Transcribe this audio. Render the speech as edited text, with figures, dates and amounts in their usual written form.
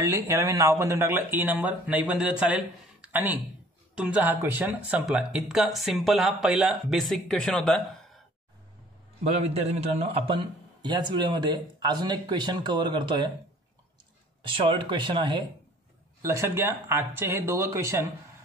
याला मी नाव पण देऊन टाकलं ई नंबर, नाही पण दिलं चालेल. आणि तुमचा हा क्वेश्चन संपला. इतका सिम्पल हा पहिला बेसिक क्वेश्चन होता. बघा विद्यार्थी मित्रांनो, आपण ह्याच व्हिडिओमध्ये अजून एक क्वेश्चन कव्हर करतोय. शॉर्ट क्वेश्चन आहे, लक्षात घ्या. आजचे हे दोघं क्वेश्चन.